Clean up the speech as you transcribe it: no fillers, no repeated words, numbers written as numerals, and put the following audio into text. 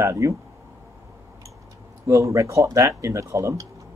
Value. We'll record that in the column.